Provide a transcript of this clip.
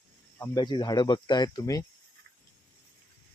आंब्याची झाडं बघतायत तुम्ही.